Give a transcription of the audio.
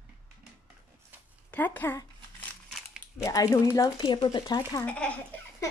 Ta-ta. Yeah, I know you love paper, but ta-ta.